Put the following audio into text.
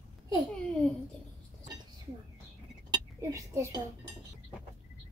Hey. This one. Oops, this one.